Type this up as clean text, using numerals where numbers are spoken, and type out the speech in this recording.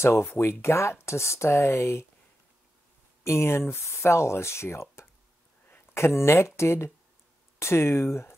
So if we got to stay in fellowship, connected to